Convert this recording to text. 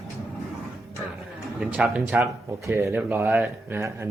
ลิ้นชักลิ้นชักโอเค เรียบร้อยนะฮะอัน